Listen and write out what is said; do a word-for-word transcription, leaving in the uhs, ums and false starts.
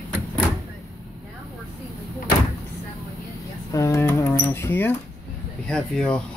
And then around here we have your